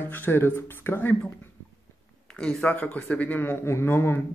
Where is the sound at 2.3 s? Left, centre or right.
Centre.